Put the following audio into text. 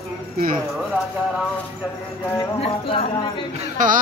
हाँ।